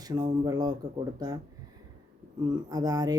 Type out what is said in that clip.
ഭക്ഷണവും വെള്ളമൊക്കെ കൊടുത്താൽ അതാരെയും.